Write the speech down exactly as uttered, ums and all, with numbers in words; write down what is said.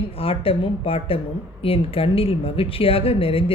ஆட்டமும் பாட்டமும் என் கண்ணில் மகிழ்ச்சியாக நிறைந்து.